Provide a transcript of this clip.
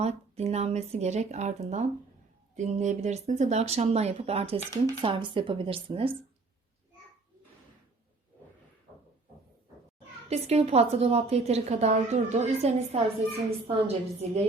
Dinlenmesi gerek, ardından dilimleyebilirsiniz ya da akşamdan yapıp ertesi gün servis yapabilirsiniz. Bisküvi pasta dolapta yeteri kadar durdu. Üzerine isterseniz Hindistan ceviziyle.